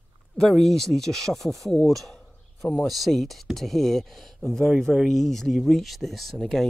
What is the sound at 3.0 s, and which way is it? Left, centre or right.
Speech, centre.